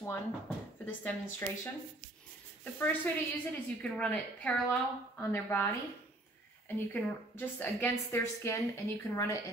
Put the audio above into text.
One for this demonstration. The first way to use it is you can run it parallel on their body, and you can just against their skin, and you can run it.